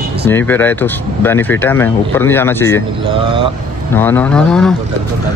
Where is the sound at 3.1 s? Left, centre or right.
Centre.